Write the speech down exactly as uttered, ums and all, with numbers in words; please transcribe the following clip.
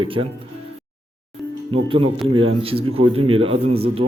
Gereken nokta nokta yani çizgi koyduğum yere adınızı, doğum